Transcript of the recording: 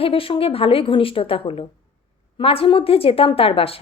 সাহেবের সঙ্গে ভালোই ঘনিষ্ঠতা হলো। মাঝে মধ্যে যেতাম তার বাসায়।